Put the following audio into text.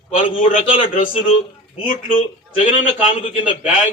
వాళ్ళకు 3 రకాల డ్రెస్సులు, బూట్లు, జగనన్న కానుక కింద బ్యాగ్.